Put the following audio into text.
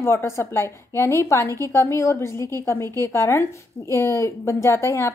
Water supply, यानी पानी की कमी और बिजली की कमी के कारण बन जाता है यहाँ।